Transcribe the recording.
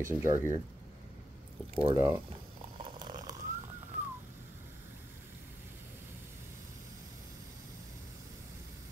Mason jar here. We'll pour it out.